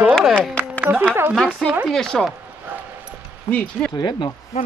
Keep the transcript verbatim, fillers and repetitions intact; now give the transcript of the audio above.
Dobre. No a Maxi, ty vieš čo? Nič, nie, to je jedno.